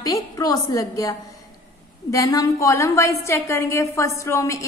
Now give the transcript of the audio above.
पे क्रॉस लग गया। Then हम column wise check करेंगे। फर्स्ट रो में।